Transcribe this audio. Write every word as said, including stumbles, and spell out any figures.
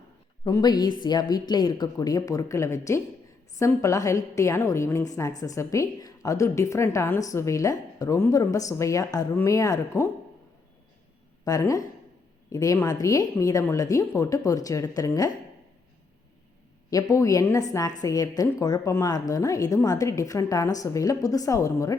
ரொம்ப ஈஸியாக வீட்டில் இருக்கக்கூடிய பொருட்களை வச்சு சிம்பிளாக ஹெல்த்தியான ஒரு evening snacks recipe. அதுவும் டிஃப்ரெண்ட்டான சுவையில் ரொம்ப ரொம்ப சுவையாக அருமையாக இருக்கும். பாருங்கள், இதே மாதிரியே மீதமுள்ளதையும் போட்டு பொரித்து எடுத்துருங்க. எப்போவும் என்ன ஸ்நாக்ஸ் செய்யறதுன்னு குழப்பமாக இருந்ததுன்னா இது மாதிரி டிஃப்ரெண்ட்டான சுவையில் புதுசாக ஒரு முறை.